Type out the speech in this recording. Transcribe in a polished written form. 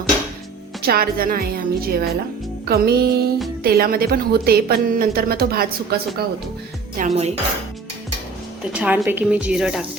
चार जण आहे आम्ही जेवायला. कमी तेलामध्ये पण होते, पण नंतर मग तो भात सुका सुका होतो, त्यामुळे. तर छानपैकी मी जिरं टाकते.